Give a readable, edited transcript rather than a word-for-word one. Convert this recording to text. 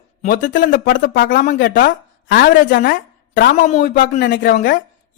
மொத்தத்தில் இந்த படத்தை பார்க்கலாமான்னு கேட்டா ஆவரேஜான டிராமா மூவி பார்க்கணும்னு நினைக்கிறவங்க.